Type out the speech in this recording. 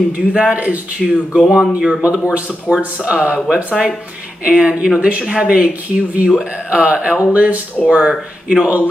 Do that is to go on your motherboard support's website, and you know they should have a QVL list, or you know a